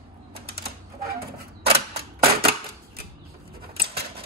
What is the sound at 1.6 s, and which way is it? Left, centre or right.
Mechanisms, centre.